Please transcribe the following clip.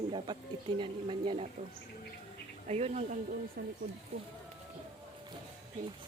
Dapat itinaniman niya na to. Ayun, hanggang doon sa likod ko. Okay.